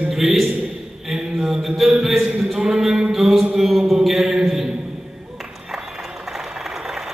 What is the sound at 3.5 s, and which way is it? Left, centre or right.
Mantra, centre.